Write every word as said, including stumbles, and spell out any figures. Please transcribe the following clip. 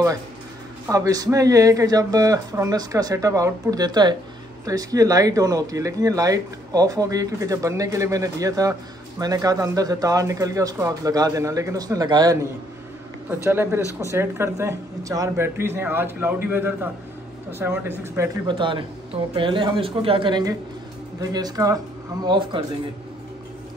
है। अब इसमें यह है कि जब फ्रोनस का setup output देता है तो इसकी ये लाइट ऑन होती है, लेकिन ये लाइट ऑफ हो गई है क्योंकि जब बनने के लिए मैंने दिया था, मैंने कहा था अंदर से तार निकल गया उसको आप लगा देना, लेकिन उसने लगाया नहीं है। तो चलें फिर इसको सेट करते हैं। ये चार बैटरीज हैं, आज क्लाउडी वेदर था तो seventy six battery बता रहे हैं। तो पहले हम इसको क्या करेंगे, देखिए इसका हम ऑफ़ कर देंगे।